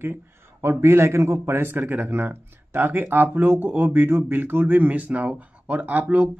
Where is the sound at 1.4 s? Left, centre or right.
Right.